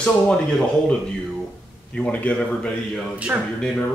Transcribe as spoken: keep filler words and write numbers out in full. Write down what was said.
Someone wanted to get a hold of you, you want to give everybody uh, Sure. your name,